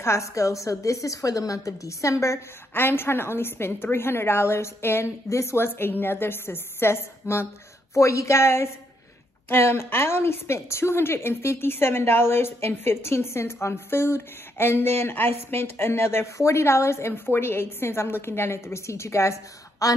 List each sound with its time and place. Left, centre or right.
0.0 s a woman's voice: left
2.7 s a woman's voice: left
7.9 s a woman's voice: left